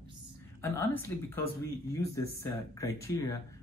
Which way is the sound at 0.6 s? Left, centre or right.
Centre.